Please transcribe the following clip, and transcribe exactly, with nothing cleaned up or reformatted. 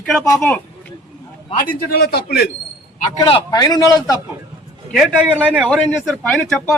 ఇక్కడ పాపం పాటించడంలో తప్పు లేదు, అక్కడ పైన ఉన్న వాళ్ళది తప్పు. కేర్ టేకర్లు అయినా ఎవరేం చేస్తారు? పైన చెప్పాలి.